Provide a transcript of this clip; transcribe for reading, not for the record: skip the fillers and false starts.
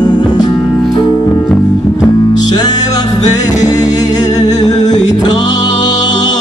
שבח ויתרו.